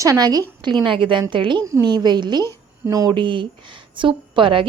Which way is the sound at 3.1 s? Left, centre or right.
Right.